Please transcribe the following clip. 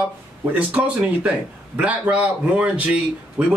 It's closer than you think. Black Rob, Warren G. We went.